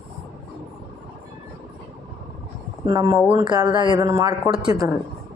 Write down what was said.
ನಮ್ಮ ಅವ್ವನ ಕಾಲ್ದಾಗ ಇದನ್ನು ಮಾಡಿಕೊಡ್ತಿದ್ರು.